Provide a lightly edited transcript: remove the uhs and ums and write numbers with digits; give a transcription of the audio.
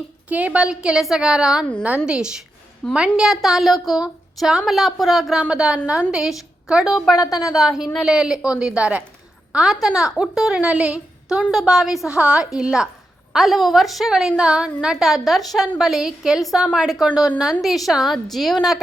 Cable ಕೆಲಸಗಾರ ನಂದೀಶ್. ಮಂಡ್ಯ ತಾಲೂಕು ಚಾಮಲಾಪುರ ಗ್ರಾಮದ ನಂದೀಶ್ ಕಡು ಬಡತನದ ಹಿನ್ನೆಲೆಯಲ್ಲಿ ಹೊಂದಿದ್ದಾರೆ. ಆತನ ಹುಟ್ಟೂರಿನಲ್ಲಿ ತುಂಡು ಬಾವಿ ಸಹ ಇಲ್ಲ. ಹಲವು ವರ್ಷಗಳಿಂದ ನಟ ದರ್ಶನ್ ಬಳಿ ಕೆಲಸ ಮಾಡಿಕೊಂಡು ನಂದೀಶ ಜೀವನ.